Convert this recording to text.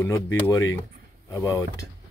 Not be worrying about.